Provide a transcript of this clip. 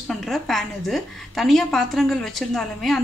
பண்ணுற பேன் இது. தனியாக பாத்திரங்கள் வச்சுருந்தாலுமே.